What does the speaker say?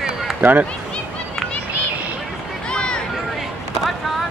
Darn it.